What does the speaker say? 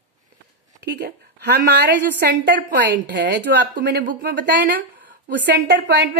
ठीक है, हमारे जो सेंटर पॉइंट है, जो आपको मैंने बुक में बताया ना, वो सेंटर पॉइंट पे।